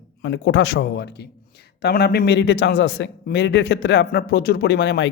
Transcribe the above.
মানে কোঠা সহ আর কি। তার মানে আপনি মেরিটে চান্স আছে। মেরিটের ক্ষেত্রে আপনার প্রচুর পরিমাণে।